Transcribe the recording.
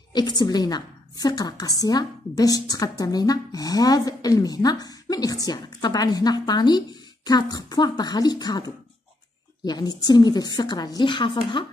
اكتب لنا فقرة قصيرة باش تقدم لنا هذا المهنة من اختيارك. طبعا هنا عطاني 4 points، عطاها لي cadeau، يعني التلميذ الفقرة اللي حافظها.